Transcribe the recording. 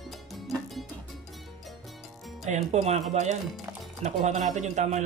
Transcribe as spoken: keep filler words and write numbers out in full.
Ayan po mga kabayan, nakuha na natin yung tamang